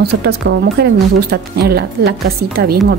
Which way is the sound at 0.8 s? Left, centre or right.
Right.